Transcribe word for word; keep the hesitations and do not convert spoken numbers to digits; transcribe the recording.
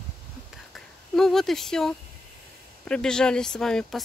Вот так. Ну вот и все. Пробежались с вами по